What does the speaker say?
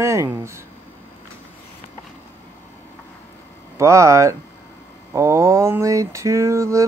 Wings. But only two little.